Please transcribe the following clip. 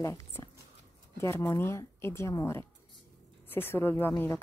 Bellezza, di armonia e di amore, se solo gli uomini lo